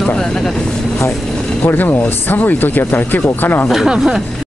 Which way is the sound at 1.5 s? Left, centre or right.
Left.